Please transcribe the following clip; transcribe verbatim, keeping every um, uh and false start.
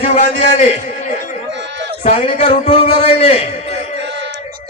गांधी आले. सांगलीकर उठून उभे राहिले.